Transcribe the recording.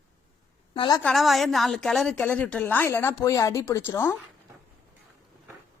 நல்லா கணவாயை 4 கிளறு கிளறி விட்டுடலாம், இல்லைன்னா போய் அடி பிடிச்சிரும்.